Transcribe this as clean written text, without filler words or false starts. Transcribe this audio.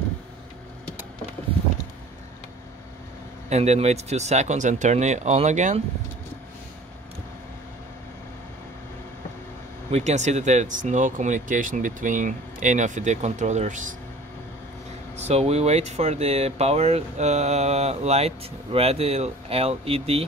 And then wait a few seconds and turn it on again. We can see that there's no communication between any of the controllers. So we wait for the power light, red LED.